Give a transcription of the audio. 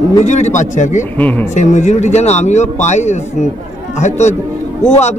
মজুরিটি পাচ্ছে আর কি, সেই মজুরিটি যেন আমিও পাই। হয়তো ও।